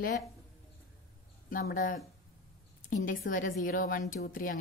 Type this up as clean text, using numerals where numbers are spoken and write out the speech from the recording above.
നമ്മുടെ ഇൻഡെക്സ് വരെ 0 1 2 3.